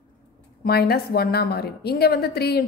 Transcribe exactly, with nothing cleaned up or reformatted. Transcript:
Minus ஒன்னாக மாறிடும். இங்கே வந்து த்ரீ.